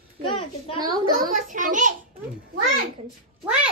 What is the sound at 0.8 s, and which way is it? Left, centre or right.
Speech, centre.